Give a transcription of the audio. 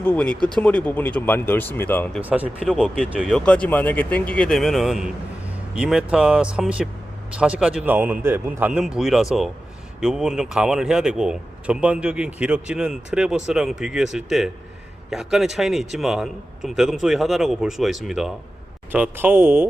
부분이 끄트머리 부분이 좀 많이 넓습니다. 근데 사실 필요가 없겠죠. 여기까지 만약에 당기게 되면은 2m 30, 40까지도 나오는데 문 닫는 부위라서 이 부분은 좀 감안을 해야 되고, 전반적인 기럭지는 트래버스랑 비교했을 때 약간의 차이는 있지만 좀 대동소이하다라고 볼 수가 있습니다. 자, 타오.